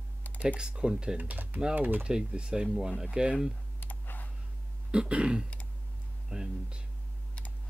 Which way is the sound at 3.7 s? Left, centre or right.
Left.